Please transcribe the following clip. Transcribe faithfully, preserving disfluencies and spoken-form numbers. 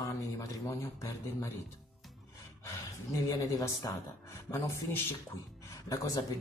Anni di matrimonio perde il marito. Ne viene devastata, ma non finisce qui. La cosa peggiore.